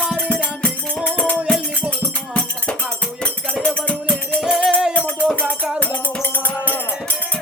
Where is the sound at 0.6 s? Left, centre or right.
Left.